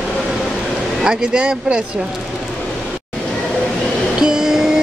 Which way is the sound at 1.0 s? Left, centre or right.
Centre.